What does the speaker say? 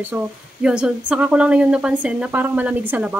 So, yun. So, saka ko lang na yun napansin na parang malamig sa labas.